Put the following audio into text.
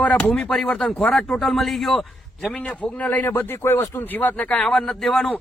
ભૂમિ પરિવર્તન, ખોરાક ટોટલ મળી ગયો. જમીનને ફૂગને લઈને બધી કોઈ વસ્તુ જીવાતને કાંઈ આવવા નથી દેવાનું.